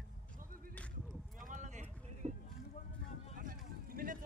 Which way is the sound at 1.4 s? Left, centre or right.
Right.